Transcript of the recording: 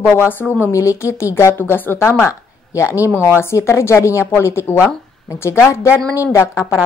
Bawaslu memiliki tiga tugas utama, yakni mengawasi terjadinya politik uang, mencegah dan menindak aparat.